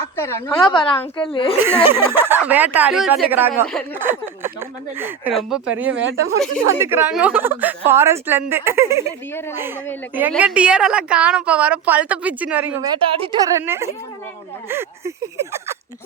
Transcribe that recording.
அங்க பாரு அங்கிள். வேட்டை ஆடிட்டு வந்துக்கிறாங்க. ரொம்ப பெரிய வேட்டை முடிச்சுட்டு வந்துக்கிறாங்க ஃபாரஸ்ட்ல இருந்து. எங்க டியர் எல்லாம் காணும்ப்பா. வர பழத்தை பிச்சுன்னு வரீங்க, வேட்டை ஆடிட்டு வரேன்னு.